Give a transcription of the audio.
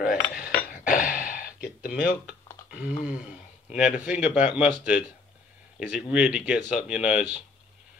Right, get the milk. Now the thing about mustard is it really gets up your nose.